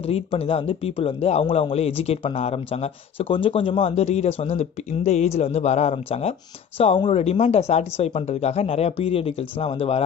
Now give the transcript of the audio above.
Read பண்ணி தான் வந்து பீப்புள் வந்து அவங்கள அவங்களே எஜுகேட் பண்ண ஆரம்பித்தாங்க. ஸோ கொஞ்சம் கொஞ்சமாக வந்து ரீடர்ஸ் வந்து இந்த ஏஜில் வந்து வர ஆரம்பித்தாங்க. ஸோ அவங்களோட டிமாண்டை சாட்டிஸ்ஃபை பண்ணுறதுக்காக நிறையா பீரியடிக்கல்ஸ்லாம் வந்து வர